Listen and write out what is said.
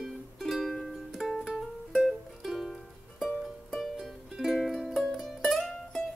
(no speech)